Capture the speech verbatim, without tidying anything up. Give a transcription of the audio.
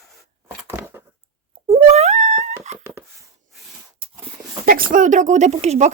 Wow! Tak swoją drogą The Bookish Box.